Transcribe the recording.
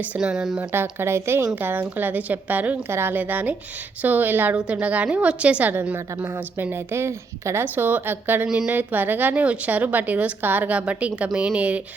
చేస్తున్నాను అనమాట అక్కడైతే. ఇంకా అంకుల్ అదే చెప్పారు, ఇంకా రాలేదా అని. సో ఇలా అడుగుతుండగానే వచ్చేసాడు అనమాట మా హస్బెండ్ అయితే ఇక్కడ. సో అక్కడ నిన్న త్వరగానే వచ్చారు, బట్ ఈరోజు కార్ కాబట్టి ఇంకా మెయిన్.